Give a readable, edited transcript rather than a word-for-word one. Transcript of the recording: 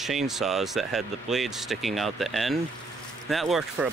Chainsaws that had the blades sticking out the end. That worked for a